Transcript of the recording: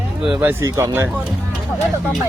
เออ บายศรีกล่องเลย ขอเอื้อต่อไป